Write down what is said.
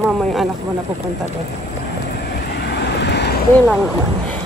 Mama yung anak mo na pupunta doon. Yun lang naman.